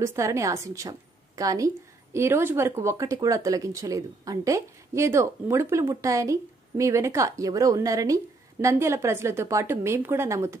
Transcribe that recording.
కూలుస్తారని ఆశించాం. కానీ ఈ రోజు వరకు ఒక్కటి కూడా తొలగించలేదు. అంటే ఏదో ముడుపులు ముట్టాయని, మీ వెనుక ఎవరో ఉన్నారని నంద్యాల ప్రజలతో పాటు మేం కూడా నమ్ముతున్నాం.